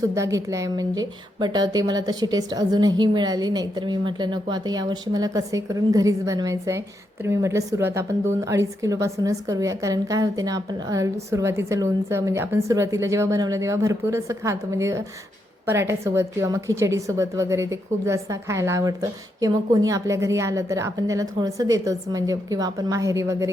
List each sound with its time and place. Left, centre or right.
0.1 s a woman's voice: centre